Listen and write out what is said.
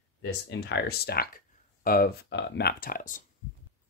this entire stack of map tiles.